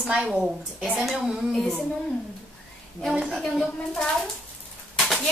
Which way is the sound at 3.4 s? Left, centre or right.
Centre.